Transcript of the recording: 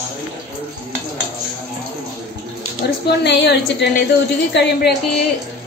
ഒരു സ്പൂൺ നെയ്യ് ഒഴിച്ചിട്ടുണ്ട്. ഇത് ഉരുകി കഴിയുമ്പോഴേക്ക് ഈ